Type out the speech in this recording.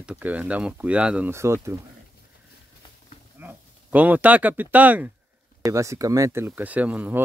Que andamos cuidando nosotros. ¿Cómo está, capitán? Básicamente lo que hacemos nosotros.